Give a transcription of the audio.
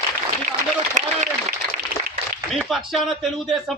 మీరు అందరూ పోరాడండి. మీ పక్షాన తెలుగుదేశం.